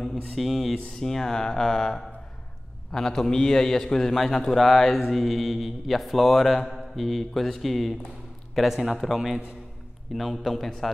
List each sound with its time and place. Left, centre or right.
0.0 s a sound: centre
0.7 s a man's voice: centre
8.5 s a man's voice: centre